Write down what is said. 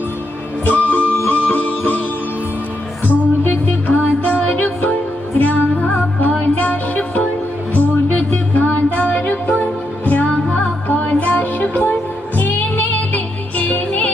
হলুদ গাঁদার ফুল রাঙা পলাশ ফুল, হলুদ গাঁদার ফুল রাঙা পলাশ ফুল, এনে দে এনে।